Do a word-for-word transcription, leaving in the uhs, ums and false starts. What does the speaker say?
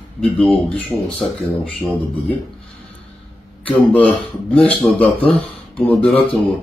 Би било логично във всяка една община да бъде. Към днешна дата по набирателна